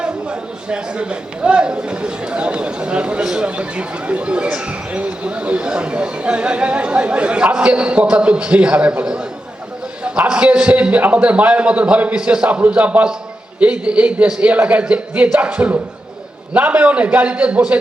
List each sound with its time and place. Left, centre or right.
0.0 s a man's voice: centre